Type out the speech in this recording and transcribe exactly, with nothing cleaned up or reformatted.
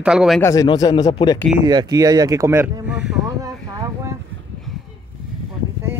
Algo, véngase, no se, no se apure aquí, aquí hay que comer. Tenemos sodas, agua. Ahorita.